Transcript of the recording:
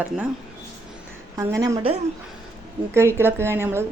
പറഞ്ഞു. അങ്ങനെ നമ്മുടെ കഴിക്കലൊക്കെ കഴിഞ്ഞ് നമ്മൾ.